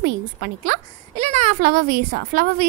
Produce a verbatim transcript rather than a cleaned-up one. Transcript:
Use பண்ணிக்கலாம். இல்லைனா flower வேஸாக flower.